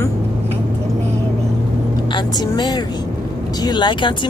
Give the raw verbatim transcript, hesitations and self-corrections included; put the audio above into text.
Auntie Mary. Auntie Mary. Do you like Auntie